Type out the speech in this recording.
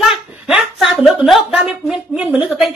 ហ៎សារទំនើបទំនើបដែលមានមនុស្សទៅទិញ។